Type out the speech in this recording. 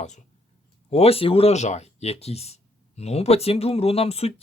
Ось і урожай якийсь. Ну, по цим двом рунам.